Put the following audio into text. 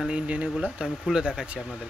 Indian এগুলো। তো আমি খুলে দেখাচ্ছি আপনাদের।